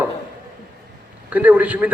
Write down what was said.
근데 우리 주민들.